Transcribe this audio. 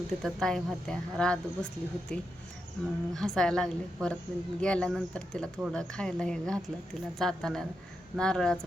तिथं ताई होत्या, राध बसली होती. मग हसायला लागले. परत मी गेल्यानंतर तिला थोडं खायला हे घातलं. तिला जाताना नारळाचं.